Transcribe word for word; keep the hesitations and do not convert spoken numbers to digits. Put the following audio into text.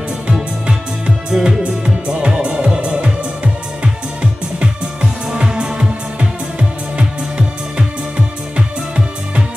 부른다.